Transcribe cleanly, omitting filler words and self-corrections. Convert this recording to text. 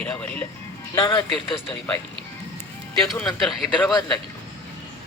तीरावरील नाना तीर्थस्थळे पाहिली. तेथून नंतर हैदराबादला गेलो.